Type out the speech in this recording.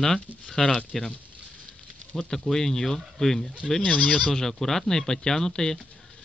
Она с характером. Вот такое у нее вымя. Вымя у нее тоже аккуратное, подтянутое.